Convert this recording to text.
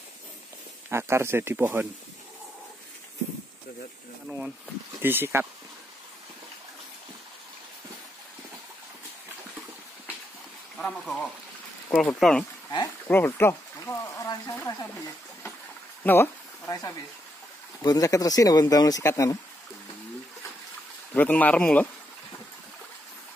Akar jadi pohon. Anu disikat. Ora mau gawa. Kula betul. Eh? Kula betul. Kok ora iso piye? Napa? Ora iso piye? Mboten saged resik nek mboten damel sikat ngono. Mboten marem lho.